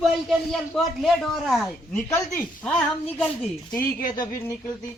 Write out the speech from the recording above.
Dubai के लिए बहुत लेट हो रहा है। निकलती? हाँ, हम निकलती। ठीक है, तो फिर निकलती।